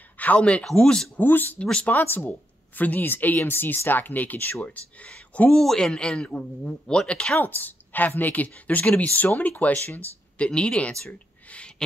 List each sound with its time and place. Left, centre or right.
0.2 s speech: left
1.1 s a woman's voice: left
1.6 s speech: centre
2.0 s a woman's voice: left
5.5 s speech: centre
7.3 s speech: left; by 11.1 s centre
11.4 s a sound: left